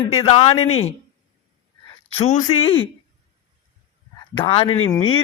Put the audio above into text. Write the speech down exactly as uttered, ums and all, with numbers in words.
దానిని చూసి దానిని మీరు.